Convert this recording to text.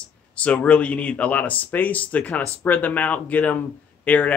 So really you need a lot of space to kind of spread them out, get them aired